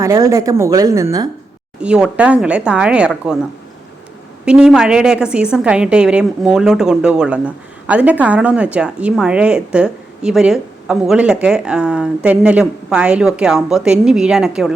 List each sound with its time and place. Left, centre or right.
0.0 s a woman's voice: centre
4.4 s a woman's voice: centre